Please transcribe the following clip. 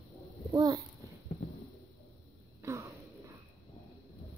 What? Oh.